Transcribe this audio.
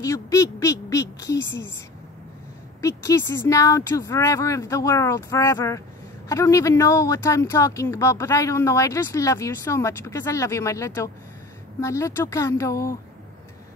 You big, big, big kisses. Big kisses now to forever of the world, forever. I don't even know what I'm talking about, but I don't know. I just love you so much because I love you, my little candle.